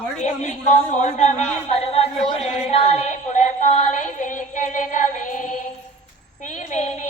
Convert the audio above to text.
ஏத்திக்கும் போற்றமே Maruvathur எழுநாளே புலர்காலை விழித்தெழுகவே. சீர்வேம்பி.